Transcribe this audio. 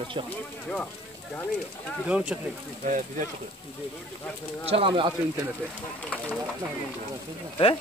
Çık. Yok. Canı yok. Video mu çıkıyor? Evet, video çıkıyor. Çık ama atıyor internete. He?